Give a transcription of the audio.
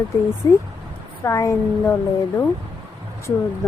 తీసి ఫ్రై అయిందో లేదో చూద్దాం.